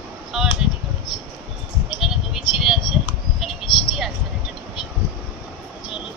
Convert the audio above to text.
খাবার রেডি করেছি। এখানে দই চিড়ে আছে, এখানে মিষ্টি, আর এখানে একটা ডিম সিদ্ধ। চলো।